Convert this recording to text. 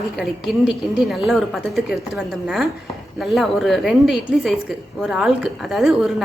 களி கிண்டி கிண்டி நல்லா ஒரு பதத்துக்கு எடுத்துகிட்டு வந்தோம்னா நல்லா ஒரு 2 இட்லி சைஸ்க்கு ஒரு ஆளுக்கு, அதாவது ஒரு